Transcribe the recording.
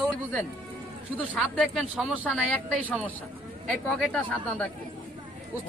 বুঝেন, শুধু সাপ দেখবেন সমস্যা নাই, একটাই সমস্যা, এই পকেটটা সাবধান রাখবেন।